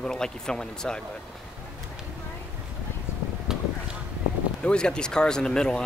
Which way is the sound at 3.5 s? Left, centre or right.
Centre.